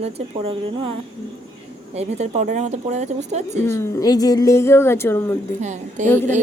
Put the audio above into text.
হচ্ছে পরাগরেণু, আর এই ভেতরে পাউডারের মতো পড়ে গেছে, বুঝতে পারছিস? এই যে লেগেও গেছে ওর মধ্যে। হ্যাঁ, তো।